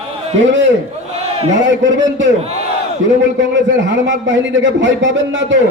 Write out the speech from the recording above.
চলবে? লড়াই করবেন তো? তৃণমূল কংগ্রেসের হারমাত বাহিনী দেখে ভয় পাবেন না তো?